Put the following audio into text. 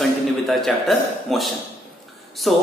Continue with our chapter motion. So